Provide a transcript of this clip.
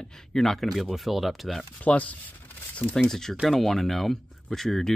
You're not going to be able to fill it up to that. Plus, some things that you're going to want to know, which are your